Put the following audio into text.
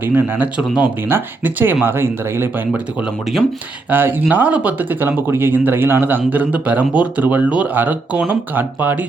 அப்படின்னு நினச்சிருந்தோம் அப்படின்னா நிச்சயமாக இந்த ரயிலை பயன்படுத்தி கொள்ள முடியும். 4:10க்கு கிளம்பக்கூடிய இந்த ரயிலானது அங்கிருந்து பெரம்பூர், திருவள்ளூர், அரக்கோணம், காட்பாடி,